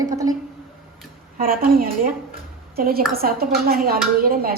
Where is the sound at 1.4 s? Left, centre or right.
Right.